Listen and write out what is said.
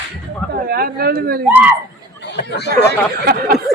வேற லெவலு.